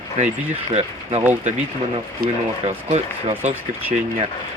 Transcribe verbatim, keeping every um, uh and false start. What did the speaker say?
Найбільше на Волта Вітмана вплинуло філософське вчення.